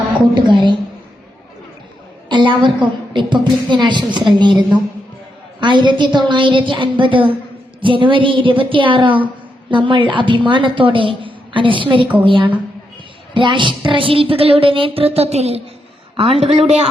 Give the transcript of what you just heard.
കൂട്ടുകാരെ, എല്ലാവർക്കും റിപ്പബ്ലിക് ദിനാശംസകൾ നേരുന്നു. 1950 ജനുവരി 26 നമ്മൾ അഭിമാനത്തോടെ അനുസ്മരിക്കുകയാണ്. രാഷ്ട്രശില്പികളുടെ നേതൃത്വത്തിൽ ആണ്ടുകളുടെ.